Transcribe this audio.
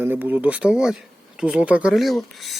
Не буду доставати. Тут золота королева.